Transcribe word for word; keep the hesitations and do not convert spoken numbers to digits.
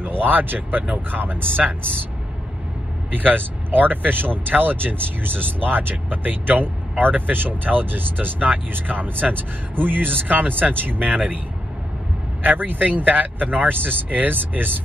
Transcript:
Logic, but no common sense. Because artificial intelligence uses logic, but they don't, artificial intelligence does not use common sense. Who uses common sense? Humanity. Everything that the narcissist is, is